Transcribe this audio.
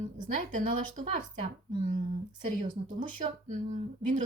Знаєте, налаштувався серйозно, тому що він